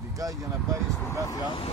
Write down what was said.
Για να πάει στον κάθε άνθρωπο.